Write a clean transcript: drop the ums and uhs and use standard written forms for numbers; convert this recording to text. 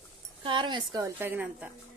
కారం వేసుకోవాలి తగినంత.